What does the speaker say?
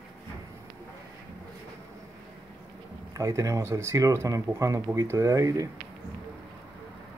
Ahí tenemos el Silverstone empujando un poquito de aire.